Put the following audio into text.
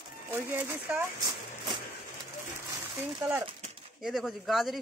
और ये है जी इसका पिंक कलर, ये देखो जी गाजरी।